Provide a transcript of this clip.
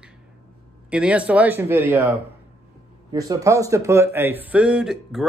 In the installation video, you're supposed to put a food